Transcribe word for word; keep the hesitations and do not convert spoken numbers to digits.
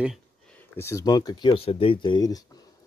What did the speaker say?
Esses bancos aqui, ó, você deita eles.